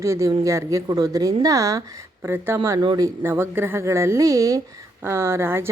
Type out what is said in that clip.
ಸೂರ್ಯದೇವನಿಗೆ ಅರ್ಘ್ಯ ಕೊಡೋದ್ರಿಂದ ಪ್ರಥಮ ನೋಡಿ ನವಗ್ರಹಗಳಲ್ಲಿ ರಾಜ.